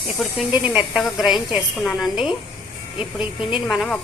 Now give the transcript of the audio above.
ఇప్పుడు పిండిని మెత్తగా గ్రైండ్ చేసుకున్నానండి. ఇప్పుడు ఈ పిండిని మనం ఒక